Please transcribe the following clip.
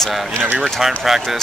We worked hard in practice.